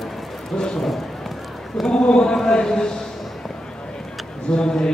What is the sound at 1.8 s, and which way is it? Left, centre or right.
A man's voice, left.